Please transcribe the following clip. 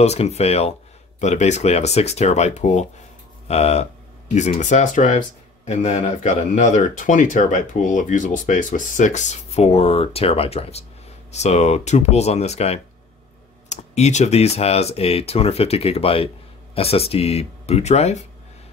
Those can fail, but I basically have a 6 terabyte pool using the SAS drives. And then I've got another 20 terabyte pool of usable space with 6 4 terabyte drives. So two pools on this guy. Each of these has a 250 gigabyte SSD boot drive.